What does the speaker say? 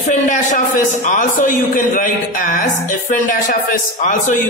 Fn dash of s also you can write as Fn dash of s also you